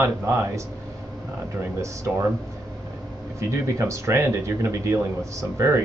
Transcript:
Advised during this storm. If you do become stranded, you're going to be dealing with some very